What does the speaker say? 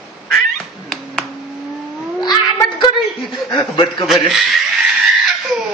આ બટકો નહીં, બટકો ભર્યો.